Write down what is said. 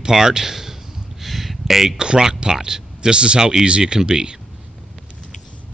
Part a crock pot. This is how easy it can be.